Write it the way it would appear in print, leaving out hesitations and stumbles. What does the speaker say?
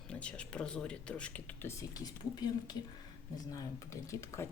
Наче аж прозорі трошки тут ось якісь пуп'янки. Не знаю, буде дітка.